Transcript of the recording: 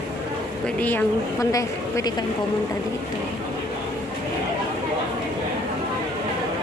Pwede kayong pumunta dito.